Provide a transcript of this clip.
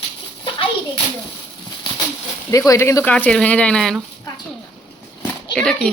Tight এগুলো। দেখো, এটা কিন্তু কাঁচের, ভেঙে যায় না যেন। কাছে না। এটা কি?